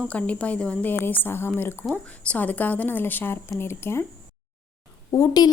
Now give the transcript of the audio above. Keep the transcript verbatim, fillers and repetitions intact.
கண்டிப்பாக இது வந்து எரேஸ் ஆகாமல் இருக்கும். ஸோ அதுக்காக தான் நான் அதில் ஷேர் பண்ணியிருக்கேன். ஊட்டியில்.